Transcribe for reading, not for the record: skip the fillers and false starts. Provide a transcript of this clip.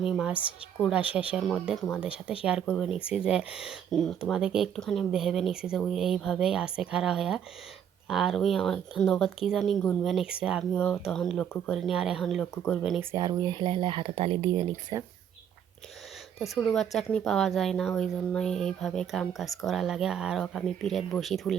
আমি মাছ কুড়া শেষের মধ্যে তোমাদের সাথে শেয়ার করবে নিচ্ছি যে তোমাদেরকে একটুখানি ভেবে নিচ্ছি যে ওই এইভাবেই আছে খাড়া হয়ে। আর ওই আমার নগদ কি জানি গুনবে নিকছে, আমিও তখন লক্ষ্য করিনি, আর এখন লক্ষ্য করবে নিকছে। আর ওই হেলা হেলা হাতে তালি দিবে নিকছে। তো ছোটো বাচ্চাকে পাওয়া যায় না, ওই জন্যই এইভাবে কাম কাজ করা লাগে। আর ওকে আমি পিরেত বসি।